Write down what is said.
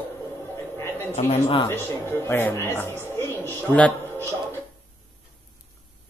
MMA, MMA gulat.